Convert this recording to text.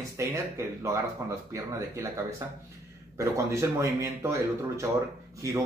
Steiner, que lo agarras con las piernas de aquí a la cabeza. Pero cuando hice el movimiento, el otro luchador giró.